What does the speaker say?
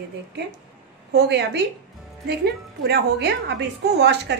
ये देख के हो गया। अभी देखना पूरा हो गया। अभी इसको वॉश कर।